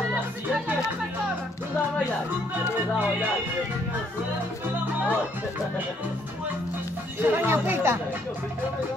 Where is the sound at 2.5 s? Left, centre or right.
Right.